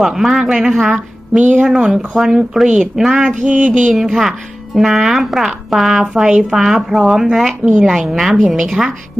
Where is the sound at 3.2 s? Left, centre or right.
Right.